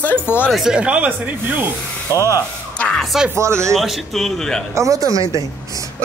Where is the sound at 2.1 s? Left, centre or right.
Left.